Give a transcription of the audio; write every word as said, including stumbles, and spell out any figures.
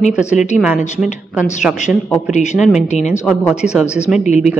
Facility management, construction, operation and maintenance और बहुत सी services में डील भी।